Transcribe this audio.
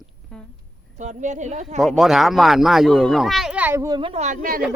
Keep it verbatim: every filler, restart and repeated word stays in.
ถอดเมียให้เรา บ่บ่ถามบ้านมาอยู่หรอกเนาะ ใช่เอื้อยพูนมันถอดแม่เนี่ย